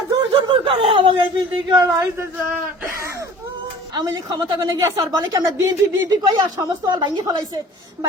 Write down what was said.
জোর জোর করে আমাকে বিল্ডিং ভাঙতেছে। আমি যে ক্ষমতা কোনে গেছে আর বলে কি আমরা বিএনপি বিএনপি কই আর সমস্ত অল ভাঙিয়ে ফেলাইছে।